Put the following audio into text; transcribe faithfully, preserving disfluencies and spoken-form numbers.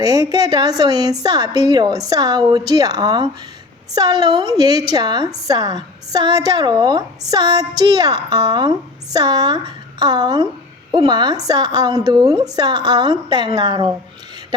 ကဲဒါဆိုရင်စပြီးတော့စာကိုကြည့်အောင်စာလုံးရေးချစာစာကြတော့စာကြည့်ရအောင်စာအောင်ဥမာစာအောင်သူစာအောင်တန်ဃာတော်။